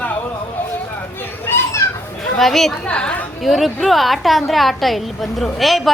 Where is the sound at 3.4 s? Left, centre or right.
Centre.